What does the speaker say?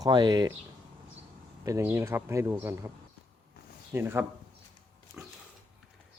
ค่อย เป็นอย่างนี้นะครับ ให้ดูกันครับ นี่นะครับ